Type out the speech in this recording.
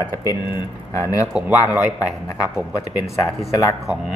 จะเป็นเนื้อผงว่าน108นะครับผมก็จะเป็นสาธิสลักษณ์ของ